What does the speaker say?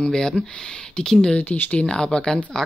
Werden. Die Kinder, die stehen aber ganz arg.